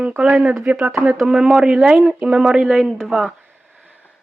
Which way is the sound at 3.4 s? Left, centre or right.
Right.